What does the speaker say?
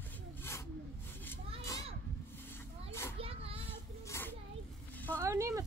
ها، او نیمه.